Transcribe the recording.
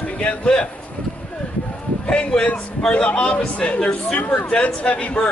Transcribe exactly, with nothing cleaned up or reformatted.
And get lift. Penguins are the opposite. They're super dense, heavy birds.